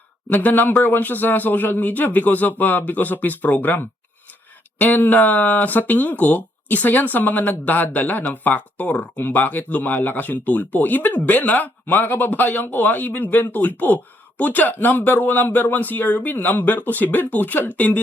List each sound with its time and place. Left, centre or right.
0.3 s speech: left